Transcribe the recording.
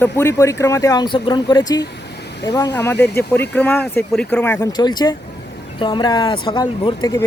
তো পুরী পরিক্রমাতে অংশগ্রহণ করেছি এবং আমাদের যে পরিক্রমা, সেই পরিক্রমা এখন চলছে। তো আমরা সকাল ভোর থেকে।